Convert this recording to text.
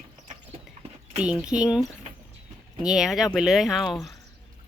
ติงคิง แหย่เขาเจ้าไปเลยเฮา